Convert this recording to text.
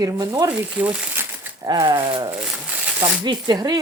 Фірми Норвік, і ось там 200 гривень.